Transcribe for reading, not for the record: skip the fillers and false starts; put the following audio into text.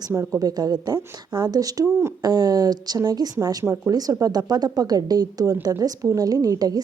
ಮಾಡ್ಕೋಬೇಕಾಗತ್ತೆ. ಆದಷ್ಟು ಚೆನ್ನಾಗಿ ಸ್ಮ್ಯಾಶ್ ಮಾಡ್ಕೊಳ್ಳಿ. ಸ್ವಲ್ಪ ದಪ್ಪ ದಪ್ಪ ಗಡ್ಡೆ ಇತ್ತು ಅಂತಂದರೆ ಸ್ಪೂನಲ್ಲಿ ನೀಟಾಗಿ.